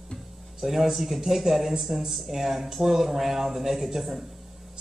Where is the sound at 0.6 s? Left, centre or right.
Centre.